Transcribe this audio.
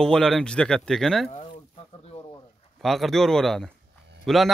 Tovuqlar ham juda katta ekan, a? Paqirda yorib yuboradi. Paqirda yorib yuboradi. Bular.